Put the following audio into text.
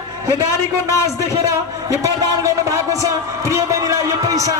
यो नारीको नाच देखेर यो प्रदान गर्नु भएको छ। प्रिय बहिनीलाई यो पैसा।